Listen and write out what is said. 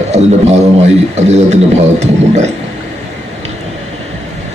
അതിന്റെ ഭാഗമായി അദ്ദേഹത്തിന്റെ ഭാഗത്തു നിന്നുണ്ടായി.